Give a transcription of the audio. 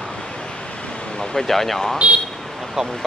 Một cái chợ nhỏ, nó không.